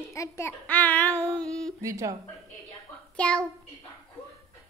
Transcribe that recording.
Di chao. Chao.